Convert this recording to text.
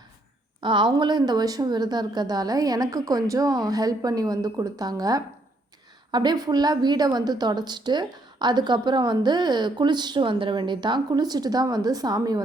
அவங்களும் இந்த வருஷம் விரதம் இருக்கிறதால எனக்கு கொஞ்சம் ஹெல்ப் பண்ணி வந்து கொடுத்தாங்க. அப்படியே ஃபுல்லாக வீடை வந்து தொடச்சிட்டு அதுக்கப்புறம் வந்து குளிச்சுட்டு வந்துட வேண்டியது தான். குளிச்சுட்டு தான் வந்து சாமி.